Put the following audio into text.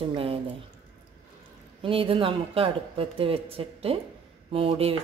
മേലെ. ഇനി ഇത് നമുക്ക് അടുപ്പത്ത് വെച്ചിട്ട് മൂടി.